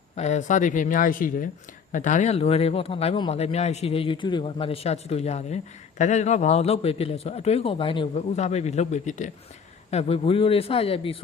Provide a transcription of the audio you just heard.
စသည်ဖြင့်အများကြီးရှိတယ်အဲဒါတွေကလွယ်တယ်ပေါ့နော်။ line ပေါ်မှာလည်းအများကြီးရှိတယ်။ YouTube တွေမှာလည်းရှာကြည့်လို့ရတယ်ဒါကြောင့်ကျွန်တော်ဘာလို့လုပ်ပေးဖြစ်လဲဆိုတော့အတွေးခေါ်ပိုင်းတွေကိုပဲဦးစားပေးပြီးလုပ်ပေးဖြစ်တယ်။ဗီဒီယိုတွေစရိုက်ပြီး။